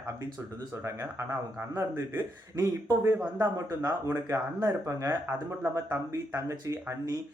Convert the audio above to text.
அப்படின்னு சொல்லிட்டு வந்து சொல்கிறாங்க. ஆனால் அவங்க அண்ணன் இருந்துட்டு, நீ இப்போவே வந்தால் மட்டும்தான் உனக்கு அண்ணன் இருப்பாங்க. அது மட்டும் இல்லாமல் தம்பி, தங்கச்சி, அண்ணி.